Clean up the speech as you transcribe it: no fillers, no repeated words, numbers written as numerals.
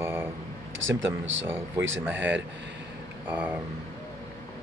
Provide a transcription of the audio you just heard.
symptoms of voice in my head.